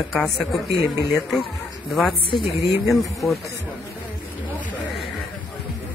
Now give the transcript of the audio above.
Касса. Купили билеты. 20 гривен вход.